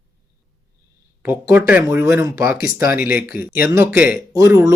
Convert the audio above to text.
പൊക്കോട്ടെ മുഴുവനും പാകിസ്ഥാനിലേക്ക് എന്നൊക്കെ ഒരു.